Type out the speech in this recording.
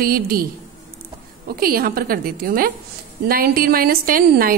3d। Okay, यहाँ पर कर देती हूँ मैं। 19 माइनस 10 9।